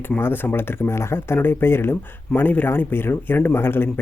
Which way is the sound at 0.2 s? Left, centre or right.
Left.